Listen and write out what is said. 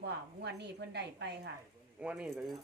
บ่งวดนี้เพิ่นได้ไปค่ะ งวดนี้ก็